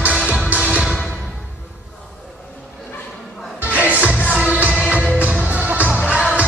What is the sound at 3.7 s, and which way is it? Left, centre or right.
Music, right.